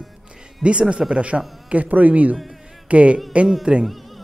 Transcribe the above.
Dice nuestra perashá que es prohibido que entren.